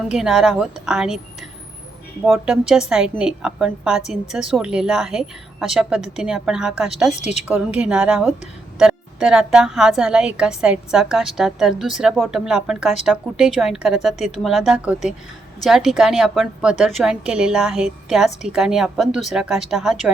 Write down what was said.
घेणार आहोत आणि बॉटमच्या साईडने आपण 5 इंच सोडलेला आहे. अशा पद्धतीने आपण हा काष्टा स्टिच करून घेणार आहोत. तर आता हा झाला एका साईडचा काष्टा. तर दुसऱ्या बॉटमला आपण काष्टा कुठे जॉईंट करायचा ते तुम्हाला दाखवते. ज्या ठिकाणी आपण पदर जॉईंट केलेला आहे त्याच ठिकाणी आपण दुसरा काष्टा हा जॉईंट.